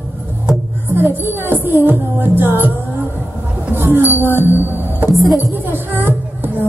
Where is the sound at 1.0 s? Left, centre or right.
Right.